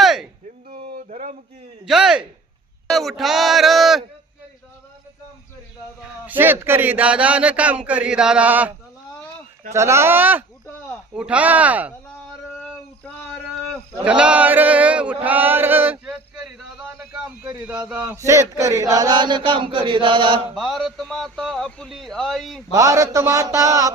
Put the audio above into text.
हिंदू धर्म की जय. उठार. शेतकरी दादा न काम करी दादा. चला. उठा. उठा. चला र उठा र. चला रे उठा र. शेतकरी दादा न काम करी दादा. शेतकरी दादा न काम करी दादा. भारत माता आपुली आई. भारत माता.